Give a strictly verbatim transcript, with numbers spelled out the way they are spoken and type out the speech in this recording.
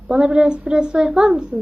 Bana bir espresso yapar mısın?